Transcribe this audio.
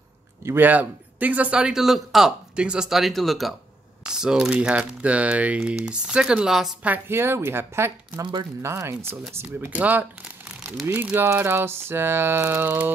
We have things are starting to look up. Things are starting to look up. So we have the second last pack here. We have pack number 9. So let's see what we got. We got ourselves.